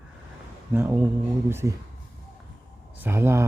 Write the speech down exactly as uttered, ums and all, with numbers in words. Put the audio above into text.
นะโอ้ยดูสิ ศาลา